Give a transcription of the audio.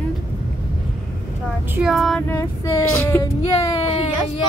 Jonathan! Yay! Yes.